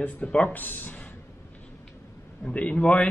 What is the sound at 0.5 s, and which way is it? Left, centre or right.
Speech, left.